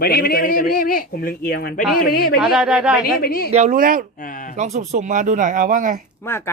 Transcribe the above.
ใบนี้ใบนี้ใบนี้ใบนี้ใบนี้ ผมลึงเอียงมัน ใบนี้ใบนี้ใบนี้ ได้ได้ได้ ใบนี้ใบนี้ เดี๋ยวรู้แล้ว ลองสุ่มๆมาดูหน่อยเอาว่าไง เมื่อ